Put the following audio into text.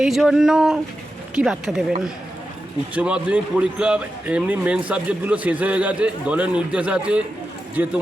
এই জন্য কি বার্তা দেবেন? উচ্চ মাধ্যমিক পরীক্ষা এমনি মেন সাবজেক্টগুলো শেষ হয়ে গেছে। দলের নির্দেশ আছে যে।